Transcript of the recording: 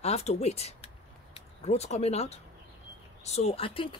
I have to wait. Growth coming out. So I think